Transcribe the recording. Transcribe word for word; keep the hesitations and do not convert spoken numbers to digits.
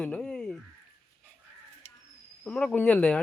ഏയ്, നമ്മുടെ കുഞ്ഞല്ലേ.